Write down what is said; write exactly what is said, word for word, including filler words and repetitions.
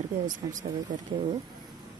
और साफ सफाई करके वो।